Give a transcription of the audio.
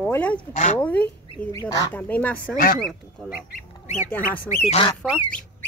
Folha de couve e também maçã junto, coloco. Já tem a ração aqui que é forte.